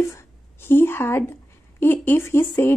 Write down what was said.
If he said.